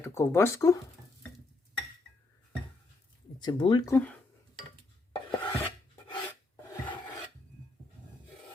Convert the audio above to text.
Ковбаску і цибульку.